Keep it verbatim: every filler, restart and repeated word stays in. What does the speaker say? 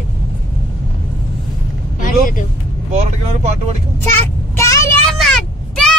ബോറടിക്കണ ഒരു പാട്ട് പഠിക്കും. ചക്കര.